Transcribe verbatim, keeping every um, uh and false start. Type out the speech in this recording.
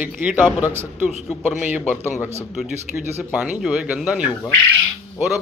एक ईंट आप रख सकते हो, उसके ऊपर में ये बर्तन रख सकते हो, जिसकी वजह से पानी जो है गंदा नहीं होगा। और अब।